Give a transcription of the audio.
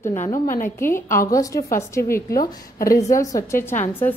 మనకి August first వీక్లో results వచ్చే ఛాన్సెస్.